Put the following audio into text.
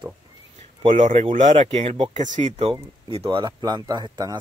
Por lo regular aquí en el bosquecito y todas las plantas están